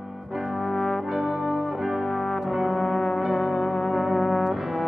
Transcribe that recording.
(no speech)